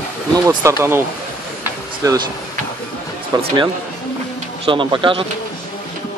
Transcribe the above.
Ну вот стартанул следующий спортсмен. Что он нам покажет?